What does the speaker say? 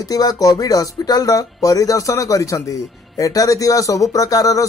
ଥିବା କୋଭିଡ ହସ୍ପିଟାଲର ପରିଦର୍ଶନ କରିଛନ୍ତି। ଏଠାରେ ଥିବା ସବୁ ପ୍ରକାରର।